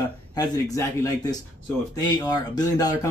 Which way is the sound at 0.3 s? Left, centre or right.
Centre.